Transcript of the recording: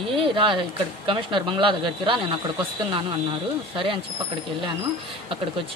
రా ఇక్కడ కమిషనర్ బంగ్లా దగ్గరికి రా, నేను అక్కడికి వస్తున్నాను అన్నారు. సరే అని చెప్పి అక్కడికి వెళ్ళాను. అక్కడికి వచ్చి.